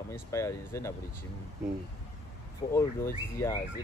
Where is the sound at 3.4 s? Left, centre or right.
Centre.